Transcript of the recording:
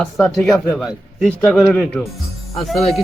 আচ্ছা ঠিক আছে ভাই, চেষ্টা করে নিটু। আচ্ছা ভাই।